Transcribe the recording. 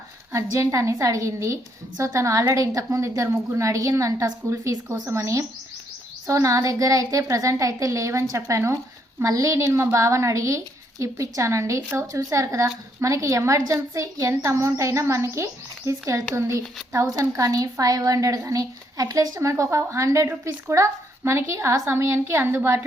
Urgent అనేసి అడిగింది. So తను ఆల్రెడీ ఇంతకుముందు ఇద్దరు ముగ్గురిని అడిగిందంట స్కూల్ ఫీజు కోసమని. సో నా దగ్గర అయితే ప్రజెంట్ అయితే లేవని చెప్పాను. మళ్ళీ నేను మా బావని అడిగి ఇప్పించానండి. సో చూశారు కదా, మనకి ఎమర్జెన్సీ ఎంత అమౌంట్ అయినా మనకి తీసుకెళ్తుంది. 1000 కానీ 500 కానీ, అట్లీస్ట్ మనకు ఒక 100 రూపీస్ కూడా మనకి ఆ సమయానికి అందుబాటులో.